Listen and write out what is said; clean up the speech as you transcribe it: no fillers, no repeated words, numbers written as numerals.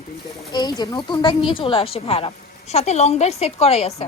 এই যে নতুন ব্যাগ নিয়ে চলে আসছে ভাইয়ারা, সাথে long belt set করাই আছে।